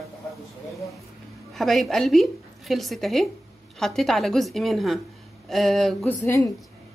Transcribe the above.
حبايب قلبي خلصت اهي. حطيت على جزء منها جوز هند.